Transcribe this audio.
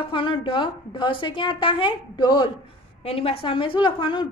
લખવાનો ઢ. ઢ से क्या आता है? ઢોલ. એની સામે શું લખવાનું?